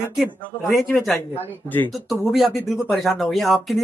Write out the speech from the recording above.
लेकिन रेंज में चाहिए जी, तो वो भी आप भी बिल्कुल परेशान ना होइए, आपके लिए।